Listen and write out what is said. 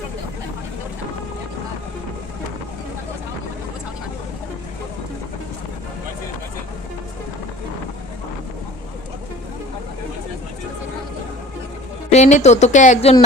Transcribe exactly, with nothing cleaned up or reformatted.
ট্রেনে তোতোকে একজন।